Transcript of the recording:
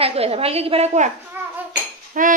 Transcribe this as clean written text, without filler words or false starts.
কৈ আছা, ভালকে কিবা এটা কোৱা।